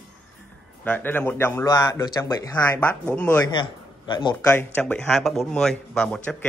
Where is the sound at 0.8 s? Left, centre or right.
Centre.